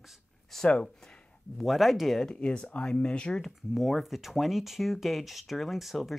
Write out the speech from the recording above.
So what I did is I measured more of the 22 gauge sterling silver